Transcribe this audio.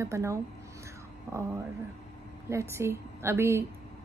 बनाऊँ और let's see. अभी।